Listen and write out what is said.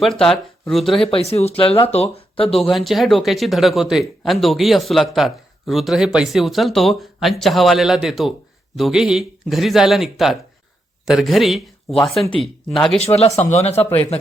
पडतात. रुद्र हे पैसे उचलायला जातो तर दोघांच्याही डोक्याची धडक होते आणि दोघेही हसू लागतात. रुद्र हे पैसे उचलतो आणि चहावाल्याला देतो. दोघेही घरी जायला निघतात. तर घरी वासंती नागेश्वरला समजावण्याचा प्रयत्न.